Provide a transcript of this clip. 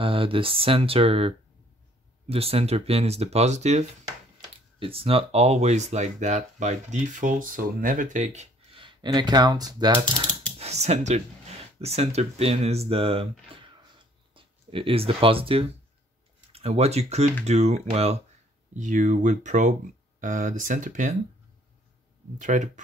The center pin is the positive. It's not always like that by default, so never take in account that the center pin is the positive. And what you could do, well, you will probe the center pin, try to